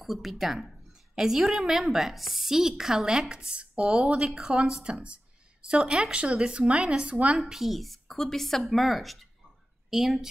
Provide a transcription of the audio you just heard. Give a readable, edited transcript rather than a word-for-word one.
Could be done. As you remember, C collects all the constants. So actually this minus 1 piece could be submerged into